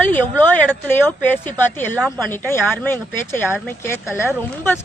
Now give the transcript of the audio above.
எவ்வளோ இடத்துலயோ பேசி பார்த்து எல்லாம் பண்ணிட்டேன். யாருமே எங்க பேச்சை யாருமே கேட்கல. ரொம்ப.